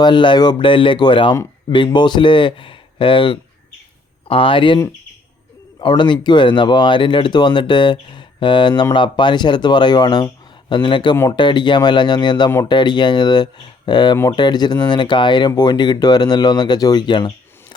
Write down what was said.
Live അപ്ഡേറ്റിലേക്ക് വരാം. Big ബോസിൽ ആര്യൻ അവിടെ നിൽക്കുമായിരുന്നു. അപ്പോൾ ആര്യന്റെ അടുത്ത് വന്നിട്ട് നമ്മുടെ അപ്പാനി ശരത്ത് പറയുവാണ്, നിനക്ക് മുട്ടയടിക്കാൻ മേല, നീ എന്താ മുട്ടയടിക്കാഞ്ഞത്? മുട്ടയടിച്ചിരുന്ന നിനക്ക് 1000 പോയിൻറ്റ് കിട്ടുമായിരുന്നല്ലോ എന്നൊക്കെ ചോദിക്കുകയാണ്.